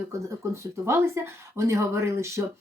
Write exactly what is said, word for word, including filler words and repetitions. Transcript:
Консультувалися, вони говорили, що.